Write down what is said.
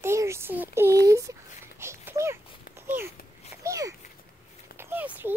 There she is. Hey, come here. Come here. Come here. Come here, sweetie.